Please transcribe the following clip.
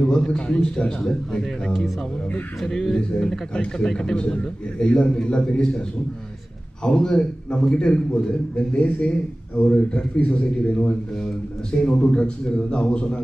Work with huge stars இல்லை, അത് ഇടയ്ക്ക് സൗണ്ട് ചെറിയ ഇങ്ങനെ കട്ടായി കട്ടായി കട്ടായി വരുന്നുണ്ട്. எல்லாருமே, எல்லா பெரிய ஸ்டார்ஸும் அவங்க நம்மக்கிட்ட இருக்கும்போது, when they say ஒரு drug free society வேணும் and say no to ட்ரக்ஸுங்கிறது வந்து அவங்க சொன்னாங்க.